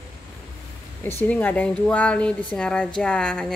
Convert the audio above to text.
Di sini nggak ada yang jual nih di Singaraja, hanya